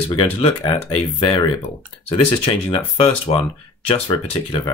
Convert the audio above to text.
We're going to look at a variable. So this is changing that first one just for a particular